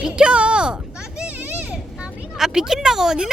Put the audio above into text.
비켜. 아, 비킨다고. 니네.